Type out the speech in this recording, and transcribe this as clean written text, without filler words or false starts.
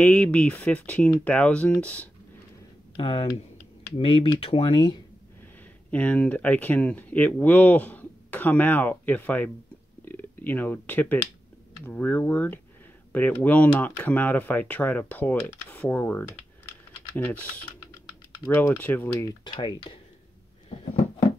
Maybe 15 thousandths, maybe 20, and it will come out if I, you know, tip it rearward, but it will not come out if I try to pull it forward, and it's relatively tight.